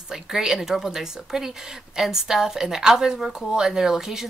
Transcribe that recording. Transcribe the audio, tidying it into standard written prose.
like great and adorable, and they're so pretty and stuff, and their outfits were cool, and their locations.